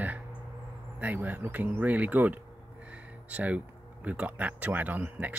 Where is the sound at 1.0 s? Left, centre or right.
Right.